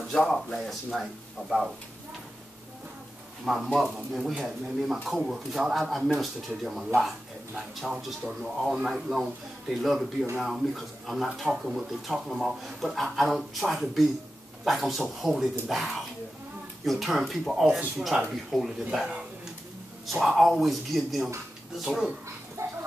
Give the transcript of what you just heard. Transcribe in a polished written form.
Job last night about my mother. Man, we had, man, me and my coworkers, y'all, I minister to them a lot at night. Y'all just don't know, all night long, they love to be around me because I'm not talking what they're talking about, but I don't try to be like I'm so holy than thou. You'll turn people off if you try to be holy than thou. So I always give them the truth.